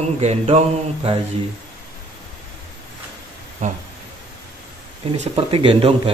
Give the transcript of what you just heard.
Menggendong bayi. Nah, ini seperti gendong bayi.